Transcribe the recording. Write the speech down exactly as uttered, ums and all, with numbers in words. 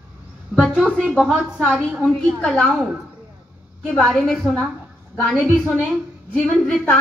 बच्चों से बहुत सारी उनकी कलाओं के बारे में सुना, गाने भी सुने, जीवन वृत्तांत।